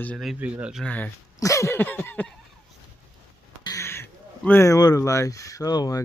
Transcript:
And they picking up trash. Man, what a life. Oh my.